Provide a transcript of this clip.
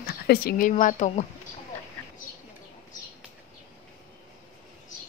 Naisingwi ma tongo.